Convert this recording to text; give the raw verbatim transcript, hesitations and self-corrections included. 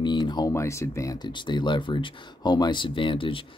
Mean home ice advantage. They leverage home ice advantage.